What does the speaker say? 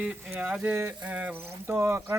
આજે આમ તો.